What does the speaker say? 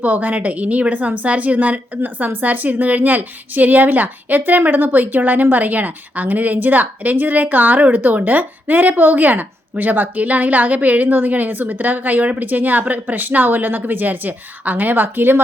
പോകാനായിട്ട്. ഇനി ഇവിടെ സംസാരിച്ചിരുന്നു കഴിഞ്ഞാൽ ശരിയാവില്ല, എത്രയും പെട്ടെന്ന് പൊയ്ക്കൊള്ളാനും പറയുകയാണ്. അങ്ങനെ രഞ്ജിതയുടെ കാറ് എടുത്തുകൊണ്ട് നേരെ പോവുകയാണ്. പക്ഷെ വക്കീലാണെങ്കിൽ ആകെ പേടിയും തോന്നുകയാണ്, ഇനി സുമിത്ര കൈയോടെ പിടിച്ചു കഴിഞ്ഞാൽ ആ പ്രശ്നമാവുമല്ലോ എന്നൊക്കെ വിചാരിച്ച്. അങ്ങനെ വക്കീലും